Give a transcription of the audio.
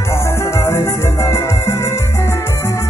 Otra vez el agua.